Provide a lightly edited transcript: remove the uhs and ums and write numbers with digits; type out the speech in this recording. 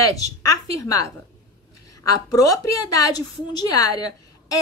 Afirmava: a propriedade fundiária é